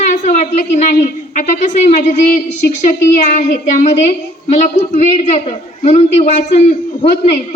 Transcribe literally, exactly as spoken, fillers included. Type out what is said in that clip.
असं वाटलं की नाही, आता कसं आहे, माझे जे शिक्षकीय आहे त्यामध्ये मला खूप वेळ जातं, म्हणून ते वाचन होत नाही.